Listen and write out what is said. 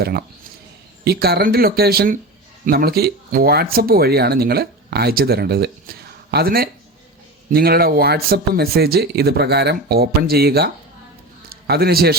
തരണം. ഈ current location നമ്മൾക്ക് വാട്സപ്പ് വഴിയാണ് നിങ്ങൾ അയച്ചു തരേണ്ടത്. അതിന് നിങ്ങളുടെ വാട്സപ്പ് മെസ്സേജ് ഇത് പ്രകാരം ഓപ്പൺ ചെയ്യുക. അതിനുശേഷം